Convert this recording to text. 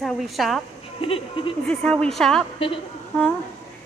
How we shop? Is this how we shop? Huh?